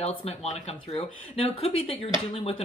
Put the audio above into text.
Else might want to come through. Now, it could be that you're dealing with an